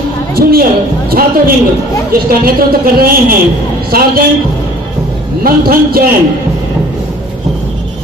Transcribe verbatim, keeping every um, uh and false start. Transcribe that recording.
Junior छात्र wing, जिसका नेतृत्व कर रहे हैं सार्जेंट मंथन जैन।